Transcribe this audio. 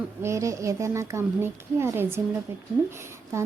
వేరే ఏదైనా కంపెనీకి ఆ రెజ్యూమ్లో పెట్టుకుని. దాని.